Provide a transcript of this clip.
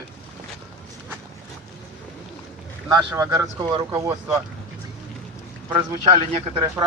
Нашего городского руководства прозвучали некоторые фразы.